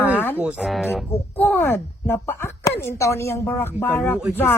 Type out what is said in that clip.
Gikukod. Napaakan intawon iyang barak-barak dyan.